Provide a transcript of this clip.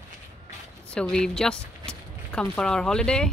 So we've just come for our holiday.